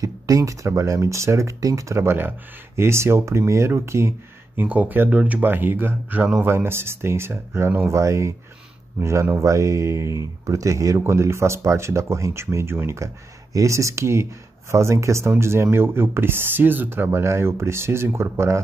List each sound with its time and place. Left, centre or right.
0.0 s speech: right
4.6 s speech: right